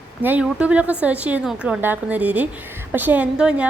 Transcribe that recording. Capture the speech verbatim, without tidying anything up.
ഞാൻ യൂട്യൂബിലൊക്കെ സെർച്ച് ചെയ്ത് നോക്കി ഉണ്ടാക്കുന്ന രീതി, പക്ഷേ എന്തോ ഞാൻ.